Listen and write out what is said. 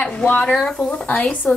Water full of ice. So